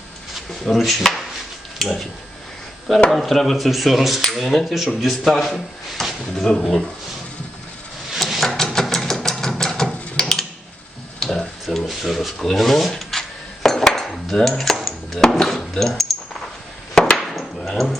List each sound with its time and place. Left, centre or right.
0.3 s speech: centre
3.1 s speech: centre
8.2 s a sound: centre
11.2 s tick-tock: centre
11.9 s dishes: centre
16.9 s chop: centre
17.2 s chop: centre
17.6 s a sound: centre